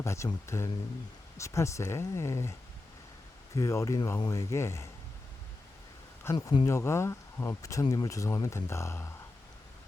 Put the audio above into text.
받지 못한 18세 그 어린 왕후에게 한 궁녀가 부처님을 조성하면 된다.